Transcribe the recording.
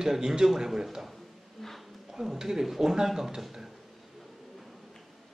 대학 인정을 해버렸다. 과연 어떻게 될까? 온라인 강좌인데.